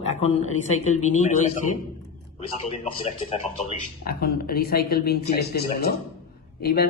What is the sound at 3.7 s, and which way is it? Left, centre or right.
Speech, left.